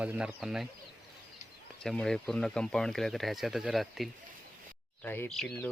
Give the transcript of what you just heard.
समजणार पण नाही. त्याच्यामुळे पूर्ण कंपाऊंड केलं तर ह्याच्यातच राहतील. काही पिल्लू.